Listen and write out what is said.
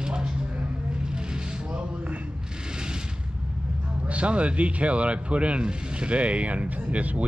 Some of the detail that I put in today and this week.